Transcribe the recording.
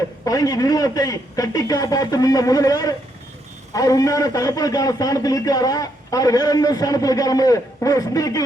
வழங்கிய நிறுவனத்தை கட்டி காப்பாற்றும் இந்த முதல்வர் அவர் உண்மையான தகப்பனுக்கான ஸ்தானத்தில் இருக்கிறாரா, அவர் வேற எந்த ஸ்தானத்தில் இருக்கிறார்? சிந்தனைக்கு.